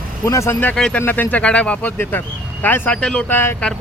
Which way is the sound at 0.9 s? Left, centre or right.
Left.